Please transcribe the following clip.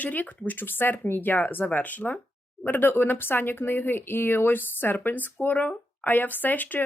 Рік, тому що в серпні я завершила написання книги, і ось серпень скоро, а я все ще.